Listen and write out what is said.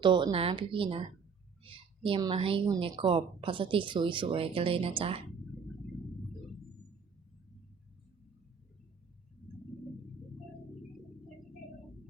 โต๊ะนะพี่ๆนะ เรียมมาให้อยู่ในกรอบพลาสติกสวยๆกันเลยนะจ๊ะ